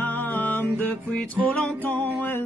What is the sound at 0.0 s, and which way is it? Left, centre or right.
Music, left.